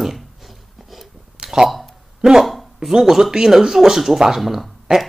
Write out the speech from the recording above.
面。好，那么如果说对应的弱势走法什么呢？哎，